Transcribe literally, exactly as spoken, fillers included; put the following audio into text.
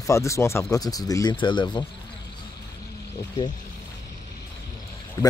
In fact, these ones have gotten to the lintel level. Okay.